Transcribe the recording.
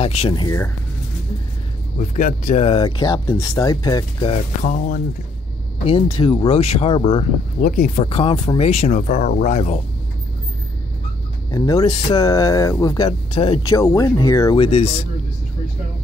Action here. We've got Captain Stipek calling into Roche Harbor looking for confirmation of our arrival. And notice we've got Joe Wynn here with his.